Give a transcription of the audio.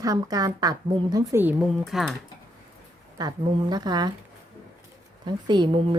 ทำการตัดมุมทั้ง4มุมค่ะ ตัดมุมนะคะ ทั้ง4มุม